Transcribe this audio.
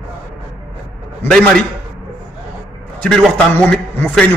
Ndeye Marie ci biir waxtaan moom it mu feeñu.